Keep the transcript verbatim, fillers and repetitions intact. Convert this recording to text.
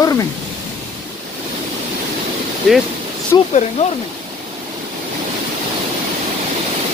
Enorme. Es súper enorme.